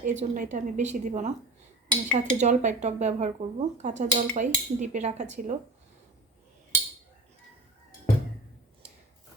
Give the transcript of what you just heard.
এই জন্য এটা আমি বেশি দিব না। আমি সাথে জলপাইয়ের টক ব্যবহার করব। কাঁচা জলপাই ডিপে রাখা ছিল।